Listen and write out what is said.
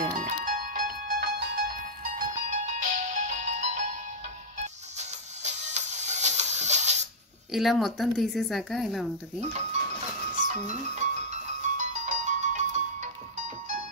ఇలా మొత్తం తీసేసాక ఇలా ఉంటుంది. సో.